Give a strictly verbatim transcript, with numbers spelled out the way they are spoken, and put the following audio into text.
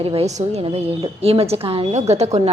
వయసు ఎనభై ఏళ్ళు. ఈ మధ్య కాలంలో గత కొన్నాళ్ళ.